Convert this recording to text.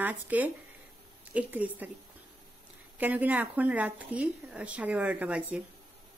আজকে 31 তারিখ, কেন কিনা এখন রাত্রি 12:30 বাজে।